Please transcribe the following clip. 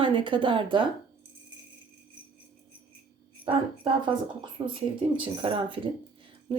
Tane kadar da, ben daha fazla kokusunu sevdiğim için karanfilin. Bunu